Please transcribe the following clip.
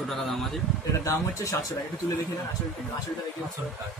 টাকা দাম আছে। এটার দাম হচ্ছে 700 টাকা। একটু তুলে দেখে নেন আঁচলটা দেখে।